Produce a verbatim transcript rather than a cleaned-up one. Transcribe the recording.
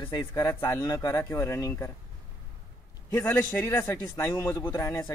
Exercise करा, चालणं करा किंवा रनिंग करा. हे झालं शरीरासाठी, स्नायू मजबूत राहण्यासाठी.